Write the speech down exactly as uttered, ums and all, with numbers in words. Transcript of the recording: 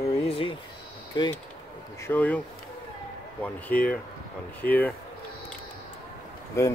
Very easy. Okay, let me show you. One here, one here. Then